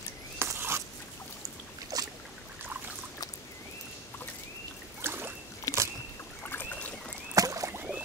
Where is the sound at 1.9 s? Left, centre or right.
Right.